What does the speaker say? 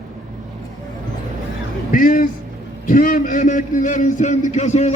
Biz tüm emeklilerin Sendikası.